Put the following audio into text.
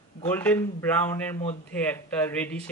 Golden ব্রাউনের মধ্যে একটা radish.